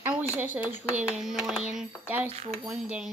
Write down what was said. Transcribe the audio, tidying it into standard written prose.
I was just really annoying. That is for one thing.